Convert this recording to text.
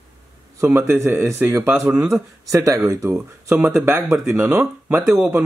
So ಮತ್ತೆ ಈಗ password ಅನ್ನೋದು ಸೆಟ್ ಆಗೋಯ್ತು. ಸೊ ಮತ್ತೆ ಬ್ಯಾಕ್ ಬರ್ತೀನಿ ನಾನು, ಮತ್ತೆ ಓಪನ್.